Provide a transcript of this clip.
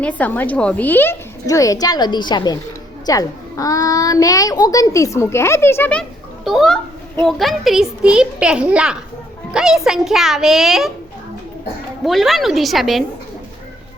સમજ હોવી જોઈએ. ચાલો દિશાબેન, ચાલો. મેં 29 મૂકે હે દિશાબેન, તો 29થી પહેલા કઈ સંખ્યા આવે? બોલવાનું દિશાબેન.